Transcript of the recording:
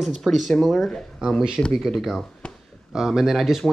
It's pretty similar. We should be good to go. And then I just want